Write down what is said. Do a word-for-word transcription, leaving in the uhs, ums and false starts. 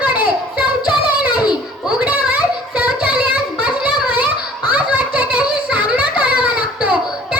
कडे शौचालय नाही. उघड्यावर शौचालयात बसल्यामुळे अस्वच्छतेशी सामना करावा लागतो.